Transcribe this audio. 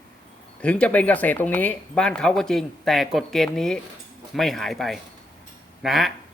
ถึงจะเป็นเกษตรตรงนี้บ้านเขาก็จริง แต่กฎเกณฑ์นี้ ไม่หายไป นะฮะ